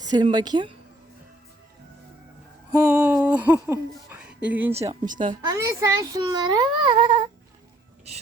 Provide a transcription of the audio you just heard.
Selim bakayım. Ho, İlginç yapmışlar. Anne sen şunlara bak.